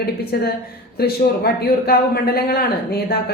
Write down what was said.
പ്രകടിപ്പിച്ചത്. തൃശൂർ, വട്ടിയൂർക്കാവ് മണ്ഡലങ്ങളാണ് നേതാക്കൾ.